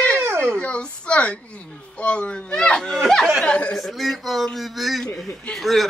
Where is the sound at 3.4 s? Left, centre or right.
Centre.